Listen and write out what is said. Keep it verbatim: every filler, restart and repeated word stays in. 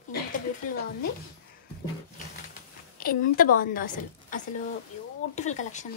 ఎంత బ్యూటిఫుల్గా ఉంది, ఎంత బాగుందో అసలు అసలు బ్యూటిఫుల్ కలెక్షన్.